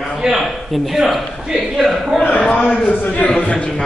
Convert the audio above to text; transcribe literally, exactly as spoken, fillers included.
Get him! Get him! Get, get him! Corner! Why is this such a attention?